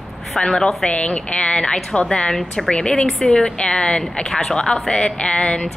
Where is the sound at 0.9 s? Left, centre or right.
Centre.